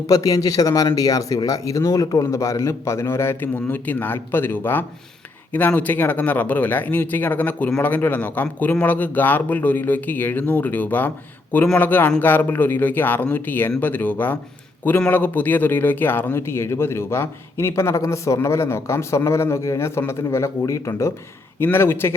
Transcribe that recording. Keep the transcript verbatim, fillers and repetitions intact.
മുപ്പത്തിയഞ്ച് ശതമാനം D R C ഉള്ള ഇരുന്നൂറ് ലിറ്റർ കൊള്ളുന്ന ബാരലിന് പതിനോരായിരത്തി മുന്നൂറ്റി നാൽപ്പത് രൂപ. ഇതാണ് ഉച്ചയ്ക്ക് നടക്കുന്ന റബ്ബർ വില. ഇനി ഉച്ചയ്ക്ക് നടക്കുന്ന കുരുമുളകിന്റെ വില നോക്കാം. കുരുമുളക് ഗാർബിൾഡ് ഒരു കിലോയ്ക്ക് എഴുന്നൂറ് രൂപ. കുരുമുളക് അൺഗാർബിൾഡ് ഒരു കിലോയ്ക്ക് അറുന്നൂറ്റി എൺപത് രൂപ. കുരുമുളക് പുതിയത് ഒരു കിലോയ്ക്ക് അറുന്നൂറ്റി എഴുപത് രൂപ. ഇനിയിപ്പോൾ നടക്കുന്ന സ്വർണ്ണവില നോക്കാം. സ്വർണ്ണവില നോക്കിക്കഴിഞ്ഞാൽ സ്വർണ്ണത്തിന് വില കൂടിയിട്ടുണ്ട്. ഇന്നലെ ഉച്ചയ്ക്ക്.